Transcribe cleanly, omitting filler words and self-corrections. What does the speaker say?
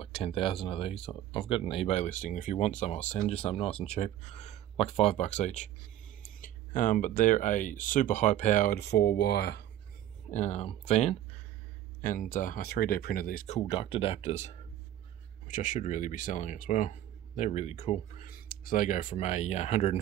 Like 10,000 of these. I've got an eBay listing. If you want some, I'll send you some nice and cheap, like $5 each. But they're a super high powered 4-wire fan, and I 3D printed these cool duct adapters, which I should really be selling as well. They're really cool. So they go from a